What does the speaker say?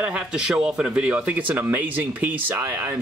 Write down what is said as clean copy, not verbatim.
I have to show off in a video. I think it's an amazing piece. I am